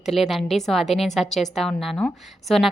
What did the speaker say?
లేదండి. సో అదే నేను సెర్చ్ చేస్తూ ఉన్నాను. సో నాకు.